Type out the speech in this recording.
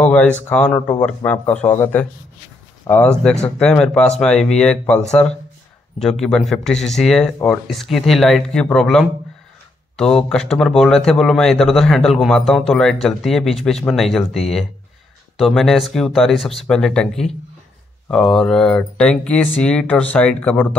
Guys, Khan auto work में आपका स्वागत है। आज देख सकते हैं मेरे पास में आई हुई है एक पल्सर जो कि 150 सीसी है और इसकी थी लाइट की प्रॉब्लम। तो कस्टमर बोल रहे थे, बोलो मैं इधर उधर हैंडल घुमाता हूँ तो लाइट जलती है, बीच बीच में नहीं जलती है। तो मैंने इसकी उतारी सबसे पहले टंकी, और टंकी, सीट और साइड कवर।